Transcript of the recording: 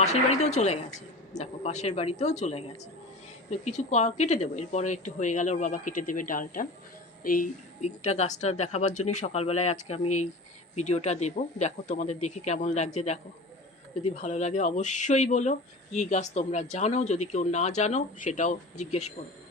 পাশের বাড়িতেও চলে গেছে, দেখো পাশের বাড়িতেও চলে গেছে। তো কিছু কেটে দেবো, এরপরে একটু হয়ে গেল, ওর বাবা কেটে দেবে ডালটা। এইটা গাছটা দেখাবার জন্যই সকালবেলায় আজকে আমি এই ভিডিওটা দেবো। দেখো তোমাদের দেখে কেমন লাগছে, দেখো যদি ভালো লাগে অবশ্যই বলো কী গাছ তোমরা জানো, যদি কেউ না জানো সেটাও জিজ্ঞেস করো।